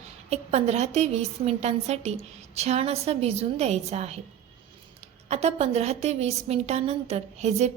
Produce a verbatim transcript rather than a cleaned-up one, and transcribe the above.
एक पंधरा ते वीस मिनिटांसाठी छान असं भिजून द्यायचं आहे. आता पंधरा ते वीस मिनिटांनंतर हे जे